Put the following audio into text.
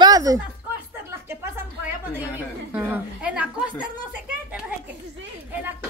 Las coster las que pasan por allá cuando yo vivo. En la coster no sé qué, que no sé qué. En la